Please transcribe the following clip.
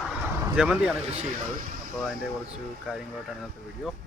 ജമന്തിയാണ് കൃഷി ചെയ്യുന്നത്. അപ്പോൾ അതിന്റെ കുറച്ച് കാര്യങ്ങളായിട്ടാണ് ഇന്നത്തെ വീഡിയോ.